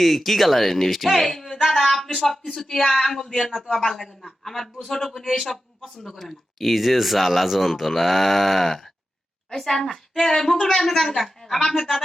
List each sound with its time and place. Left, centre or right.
0.0 s speech: centre